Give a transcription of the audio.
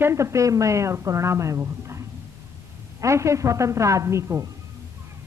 अत्यंत प्रेममय और करुणामय वो होता है। ऐसे स्वतंत्र आदमी को।